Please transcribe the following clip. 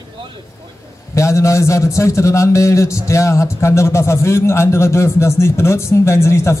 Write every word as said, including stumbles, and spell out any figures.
Wer eine neue Sorte züchtet und anmeldet, der hat, kann darüber verfügen. Andere dürfen das nicht benutzen, wenn sie nicht dafür